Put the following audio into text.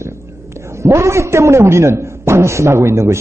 모르기 때문에 우리는 방심하고 있는 것입니다.